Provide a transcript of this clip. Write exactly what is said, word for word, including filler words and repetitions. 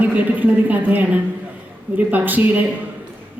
കേട്ടിട്ടുള്ളൊരു കഥയാണ് ഒരു പക്ഷിയുടെ.